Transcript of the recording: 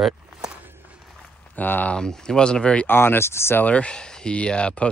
It. He wasn't a very honest seller. He posted.